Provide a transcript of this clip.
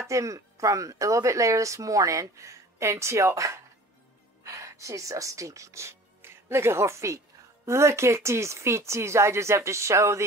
Them from a little bit later this morning until she's so stinky. Look at her feet. Look at these feetsies. I just have to show